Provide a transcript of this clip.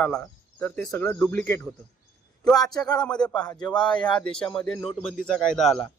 आला तर ते सगळं डुप्लिकेट होतं. किंवा आजच्या काळामध्ये पहा, जेव्हा ह्या देशामध्ये नोटबंदीचा कायदा आला.